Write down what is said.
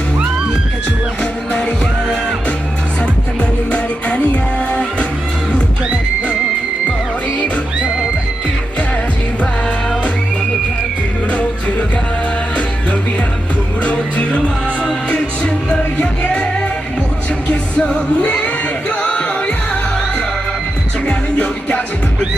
네가 좋아하는 말이야. 사탕 맞는 말이 아니야. 누가 봐도 너 머리부터 발끝까지 wow. 완벽한 품으로 들어가. 널 위한 품으로 들어와. 손끝은 널 향해 못 참겠어. 내 거야. 장난은 여기까지.